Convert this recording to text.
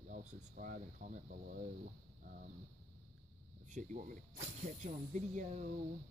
Y'all subscribe and comment below if shit you want me to catch on video.